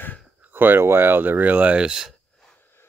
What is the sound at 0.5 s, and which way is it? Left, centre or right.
Speech, right.